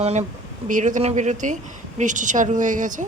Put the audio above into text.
মানে বেরোতে না বেরোতেই বৃষ্টি চালু হয়ে গেছে।